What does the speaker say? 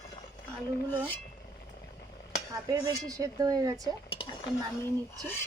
আলুগুলো হাফের বেশি সেদ্ধ হয়ে গেছে, এখন নামিয়ে নিচ্ছি।